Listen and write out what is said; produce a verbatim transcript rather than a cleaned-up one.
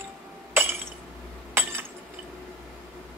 (no speech)